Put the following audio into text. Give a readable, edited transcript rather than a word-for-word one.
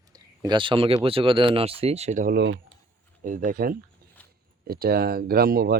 গাছ সম্পর্কে পরিচয় করে দেওয়ার জন্য আসছি, সেটা হলো এই দেখেন, এটা গ্রাম্য ভাষা।